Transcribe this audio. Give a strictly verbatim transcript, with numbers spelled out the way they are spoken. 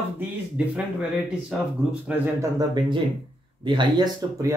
Of these different varieties of groups present on the benzene, the highest priority.